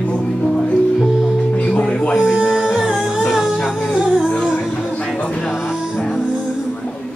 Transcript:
Thì hôm đấy của anh về sớm trang.